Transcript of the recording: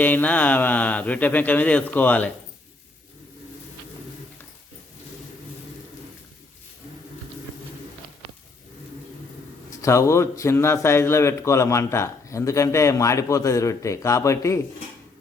అయినా రొట్టె పెంక మీద వేసుకోవాలి. స్టవ్ చిన్న సైజులో పెట్టుకోవాలి మంట, ఎందుకంటే మాడిపోతుంది రొట్టె. కాబట్టి.